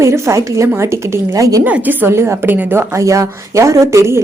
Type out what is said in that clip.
பேரும் ஃபேக்டரியில மாட்டிக்கிட்டீங்களா, என்ன ஆச்சு சொல்லு அப்படின்னதோ, ஐயா யாரோ தெரியல.